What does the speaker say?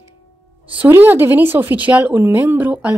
Suria devenise oficial un membru al